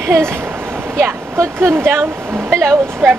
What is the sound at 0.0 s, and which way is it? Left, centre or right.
Speech, right.